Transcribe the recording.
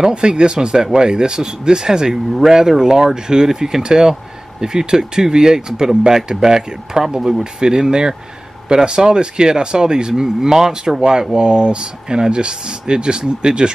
I don't think this one's that way. This has a rather large hood, if you can tell. If you took two V8s and put them back to back, it probably would fit in there. But I saw this kit, I saw these monster white walls, and it just